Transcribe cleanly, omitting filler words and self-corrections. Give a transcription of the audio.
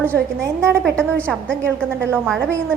ചോദിക്കുന്നത്, എന്താണ് പെട്ടെന്ന് ഒരു ശബ്ദം കേൾക്കുന്നുണ്ടല്ലോ, മഴ പെയ്യുന്നുണ്ടോ?